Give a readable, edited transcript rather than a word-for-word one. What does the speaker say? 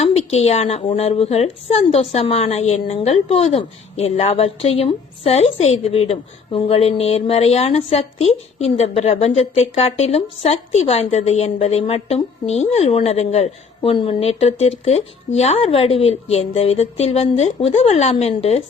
நம்பிக்கையான உணர்வுகள், சந்தோஷமான எண்ணங்கள் போதும், எல்லாவற்றையும் சரி செய்துவிடும். உங்களின் நேர்மறையான சக்தி இந்த பிரபஞ்சத்தை காட்டிலும் சக்தி வாய்ந்தது என்பதை மட்டும் நீங்கள் உணருங்கள். உன் முன்னேற்றத்திற்கு யார் வடிவில் எந்த விதத்தில் வந்து உதவலாம் என்று.